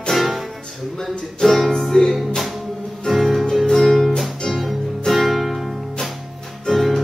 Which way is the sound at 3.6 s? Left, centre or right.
Centre.